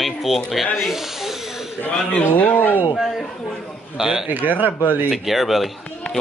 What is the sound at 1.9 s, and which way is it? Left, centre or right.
Speech, left.